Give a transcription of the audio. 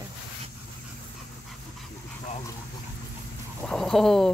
Oh.